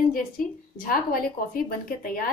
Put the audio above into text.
जैसी झाग वाली कॉफ़ी बनके तैयार।